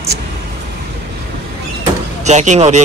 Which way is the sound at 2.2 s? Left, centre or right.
Right.